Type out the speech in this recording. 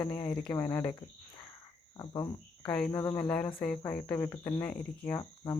തന്നെയായിരിക്കും വയനാടേക്ക്. അപ്പം കഴിയുന്നതും എല്ലാവരും സേഫായിട്ട് വീട്ടിൽ തന്നെ ഇരിക്കുക.